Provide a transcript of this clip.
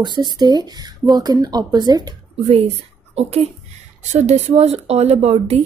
Forces, they work in opposite ways. Okay, so this was all about the